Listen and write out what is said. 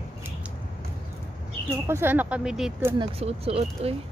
So, ako sana kami dito nagsuot-suot, uy.